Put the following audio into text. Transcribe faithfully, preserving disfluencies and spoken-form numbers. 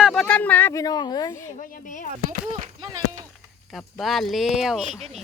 อบ่ทันมาพี่น้องเอ้ย กลับบ้านแล้ว